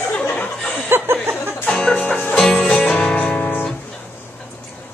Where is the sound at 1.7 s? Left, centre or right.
Centre.